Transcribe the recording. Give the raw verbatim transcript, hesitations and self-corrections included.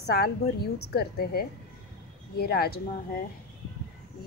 साल भर यूज़ करते हैं। ये राजमा है।